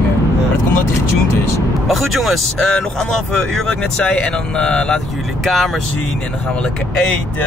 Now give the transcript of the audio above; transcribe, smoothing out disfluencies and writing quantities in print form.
Maar dat komt omdat hij getuned is. Maar goed jongens, nog anderhalve uur wat ik net zei. En dan laat ik jullie kamer zien. En dan gaan we lekker eten.